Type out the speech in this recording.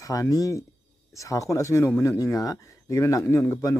Sako na·songni nominee on·enga. Dakemna nang·ni on·gipa